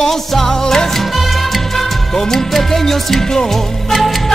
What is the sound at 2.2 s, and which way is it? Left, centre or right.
Music, centre.